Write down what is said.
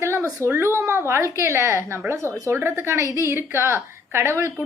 இதெல்லாம் நம்ம சொல்லுவோமா வாழ்க்கையில? நம்மளாம் சொல்றதுக்கான இது இருக்கா? கடவுள்.